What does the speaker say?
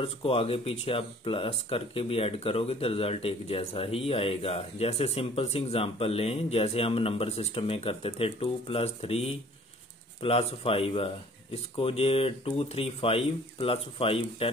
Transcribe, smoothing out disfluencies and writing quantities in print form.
को आगे पीछे आप प्लस करके भी ऐड करोगे तो रिजल्ट एक जैसा ही आएगा। जैसे सिंपल सी एग्जांपल लें, जैसे हम नंबर सिस्टम में करते थे 2 + 3 + 5, इसको ये 2 3 5 + 5 10।